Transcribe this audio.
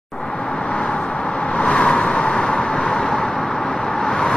(no speech)